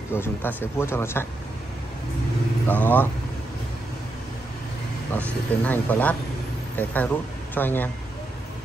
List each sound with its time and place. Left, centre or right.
0.1 s speech: centre
2.7 s speech: centre
5.1 s speech: centre